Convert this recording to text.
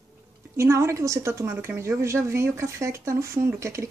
E na hora que você tá tomando o creme de ovo, já vem o café que tá no fundo, que é aquele